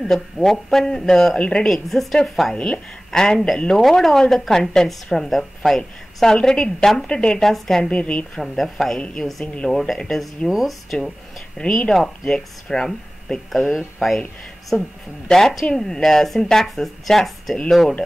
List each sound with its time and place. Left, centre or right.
0.1 s a woman's voice: centre
1.7 s speech: centre
2.5 s a woman's voice: left
7.3 s a woman's voice: centre
7.9 s a woman's voice: left
8.4 s a woman's voice: centre
10.5 s speech: centre
11.6 s a woman's voice: centre
13.5 s speech: centre
14.7 s a woman's voice: left
15.2 s a woman's voice: centre